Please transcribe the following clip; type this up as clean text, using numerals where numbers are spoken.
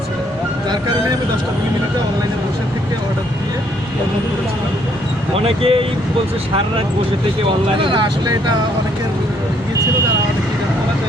যার কারণে আমি 10টা 2 মিনিটে অনলাইনে বসে থেকে অর্ডার দিয়ে কনফার্ম করেছিলাম। অনেকেই বলছে সারা রাত বসে থেকে অনলাইনে। না, আসলে এটা অনেকের ইয়ে ছিল, যারা অনেকে জানতো না যে।